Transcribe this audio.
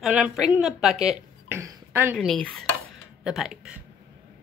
I'm going to bring the bucket underneath the pipe.